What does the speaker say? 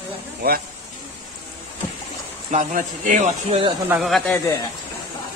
Wa. Na·songna chini watchuna naga kata de.